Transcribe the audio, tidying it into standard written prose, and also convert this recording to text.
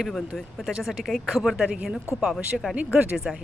बनतोय, पण त्याच्यासाठी काही खबरदारी घेणं खूप आवश्यक आणि गरजेचं आहे.